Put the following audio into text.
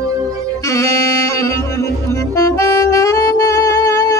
(no speech)